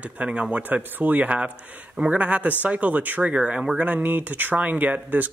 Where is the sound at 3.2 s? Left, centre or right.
Right.